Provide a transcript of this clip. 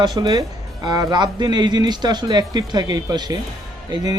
আসলে রাত দিন এই জিনিসটা আসলে অ্যাক্টিভ থাকে এই পাশে। এই জিনিস।